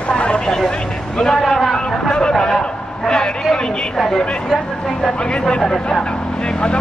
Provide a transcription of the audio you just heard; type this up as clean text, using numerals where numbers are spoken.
逮捕され、身柄は中戸から奈良地検に移され、4月1日に起訴された。